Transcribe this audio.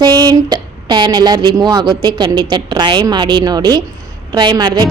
Tan ಎಲ್ಲ remove ಆಗುತ್ತೆ. ಖಂಡಿತ ಟ್ರೈ ಮಾಡಿ ನೋಡಿ. ಟ್ರೈ ಮಾಡಿದೆ.